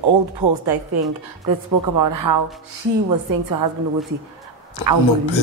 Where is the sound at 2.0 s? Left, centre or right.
Right.